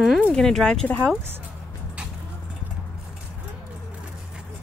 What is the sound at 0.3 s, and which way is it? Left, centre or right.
Speech, centre.